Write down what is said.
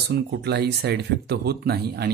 कुठलाही side effect होत नाही आणि.